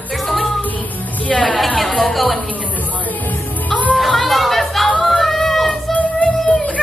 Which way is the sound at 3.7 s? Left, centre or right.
Left.